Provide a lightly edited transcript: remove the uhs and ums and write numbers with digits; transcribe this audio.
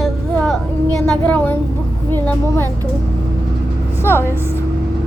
Nie nagrałem chwilę momentu. Co jest?